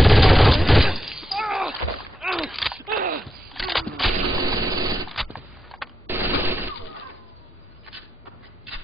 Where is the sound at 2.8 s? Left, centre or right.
Right.